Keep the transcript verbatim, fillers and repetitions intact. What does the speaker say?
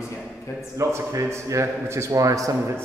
Kids? Lots of kids, yeah, which is why some of it's